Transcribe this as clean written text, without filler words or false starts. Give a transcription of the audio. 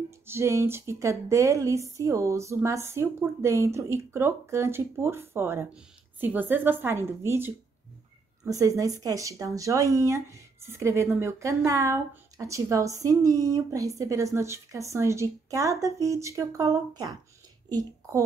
Gente, fica delicioso, macio por dentro e crocante por fora. Se vocês gostarem do vídeo, vocês não esquecem de dar um joinha, se inscrever no meu canal, ativar o sininho para receber as notificações de cada vídeo que eu colocar. E